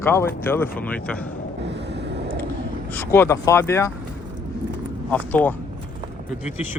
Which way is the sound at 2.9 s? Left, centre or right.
Centre.